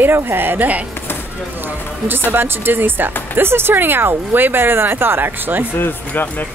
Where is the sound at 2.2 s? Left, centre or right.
Right.